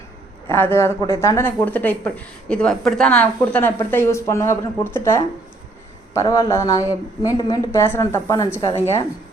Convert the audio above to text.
அதுக்குடைய தண்டனை கொடுத்துட்டேன். இப்படித்தான் நான் கொடுத்தேன், நான் இப்படித்தான் யூஸ் பண்ணுவேன் அப்படின்னு கொடுத்துட்டேன். பரவாயில்ல, அதை நான் மீண்டும் மீண்டும் பேசுகிறேன்னு தப்பாக நினச்சிக்காதீங்க.